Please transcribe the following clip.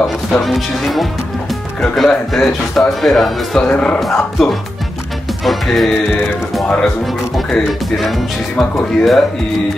Va a gustar muchísimo. Creo que la gente de hecho estaba esperando esto hace rato, porque pues Mojarra es un grupo que tiene muchísima acogida y